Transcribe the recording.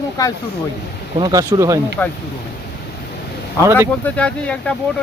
কোনো কাজ শুরু হয়নি। কোনো কাজ শুরু হয়নি। কোনো কাজ শুরু হয়নি। আমরা বলতে চাইছি একটা বোর্ড।